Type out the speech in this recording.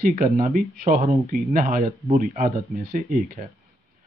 करना भी शौहरों की नहायत बुरी आदत में से एक है।